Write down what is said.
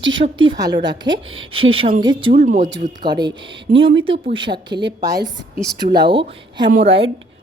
দৃষ্টিশক্তি ভালো রাখে, সে সঙ্গে চুল মজবুত করে। নিয়মিত পুঁইশাক খেলে পাইলস, ফিস্টুলা ও হেমোরয়েড।